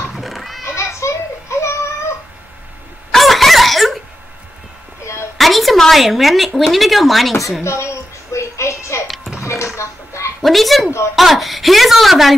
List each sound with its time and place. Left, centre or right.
0.1 s children playing: centre
0.7 s children playing: left
3.1 s chicken: centre
5.0 s a sound: left
5.4 s speech: centre
7.6 s music: left
9.0 s music: centre
9.4 s a sound: left
9.8 s music: left
10.4 s a woman's voice: centre